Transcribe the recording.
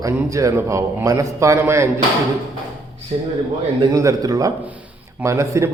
5 എന്ന ഭാവം, മനസ്ഥാനമായ 5-ൽ ശനി വരുമ്പോൾ എന്തെങ്കിലും തരത്തിലുള്ള മനസ്സിന്